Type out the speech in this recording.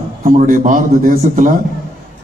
நம்மளுடைய பாரத தேசத்துல.